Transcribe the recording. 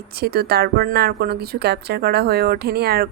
তো তারপর না আর কোনো কিছু ক্যাপচার করা হয়ে ওঠেনি। আর।